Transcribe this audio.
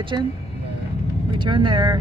Kitchen? We turn there.